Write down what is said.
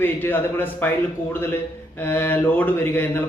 Wait, അതേപോലെ സ്പൈനിൽ കൂടുതൽ load വരിക എന്നുള്ള.